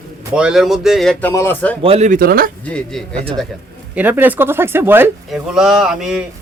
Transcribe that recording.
বয়েলের মধ্যে এই একটা মাল আছে। বয়েলের ভিতরে না? জি জি, এই যে দেখেন। এটার প্রাইস কত থাকছে বয়েল? এগুলা আমি